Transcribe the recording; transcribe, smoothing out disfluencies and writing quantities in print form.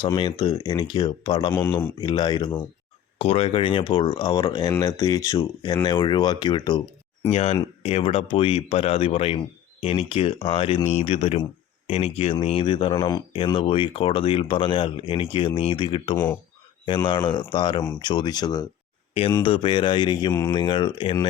സമയത്ത് എനിക്ക് പടമൊന്നും ഇല്ലായിരുന്നു. കുറെ കഴിഞ്ഞപ്പോൾ അവർ എന്നെ തേച്ചു, എന്നെ ഒഴിവാക്കി വിട്ടു. ഞാൻ എവിടെ പോയി പരാതി പറയും? എനിക്ക് ആര് നീതി തരും? എനിക്ക് നീതി തരണം എന്ന് പോയി കോടതിയിൽ പറഞ്ഞാൽ എനിക്ക് നീതി കിട്ടുമോ എന്നാണ് താരം ചോദിച്ചത്. എന്ത് പേരായിരിക്കും നിങ്ങൾ എന്നെ.